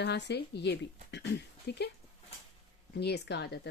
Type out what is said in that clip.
से ये भी, ठीक है, ये इसका आ जाता है।